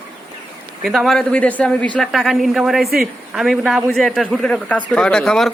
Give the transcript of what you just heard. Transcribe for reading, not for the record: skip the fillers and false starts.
কিন্তু আমার হয়তো বিদেশে আমি 20 লাখ টাকা ইনকাম করে আইছি, আমি না বুঝে একটা হুট করে কাজ করে ফেললাম। একটা খামার।